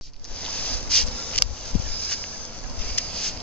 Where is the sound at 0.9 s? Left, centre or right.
Left.